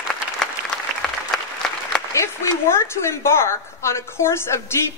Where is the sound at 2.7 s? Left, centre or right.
Left.